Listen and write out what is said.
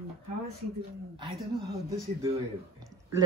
How is he doing? I don't know how does he do it.